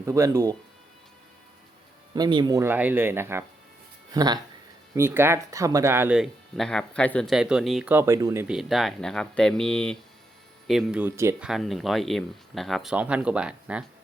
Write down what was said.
เพื่อนๆดู ไม่มี Moonlight เลยนะครับ นะมีการ์ดธรรมดาเลยนะครับ ใครสนใจตัวนี้ก็ไปดูในเพจได้นะครับ แต่มี M อยู่ 7,100 M นะครับ 2,000 กว่าบาทนะ